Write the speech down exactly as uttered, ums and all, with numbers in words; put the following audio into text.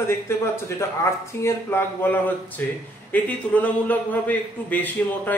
দেখতে পাচ্ছ যেটা আর্থিং এর প্লাগ বলা হচ্ছে, এটি তুলনামূলকভাবে একটু বেশি মোটা।